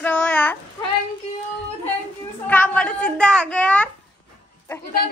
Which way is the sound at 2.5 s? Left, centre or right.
Centre.